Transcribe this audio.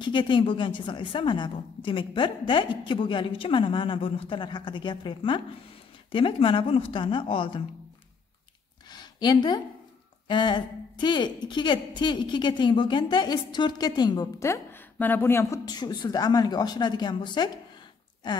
2 ga teng bo'lgan chiziq esa mana bu. Demak, 1 da 2 bo'lganligi uchun mana bu nuqtalar haqida gapiryapman. Demak, mana bu nuqtani oldim. Endi T 2 ga teng bo'lganda S 4 ga teng bo'libdi. Mana buni ham xuddi shu usulda amalga oshiradigan bo'lsak,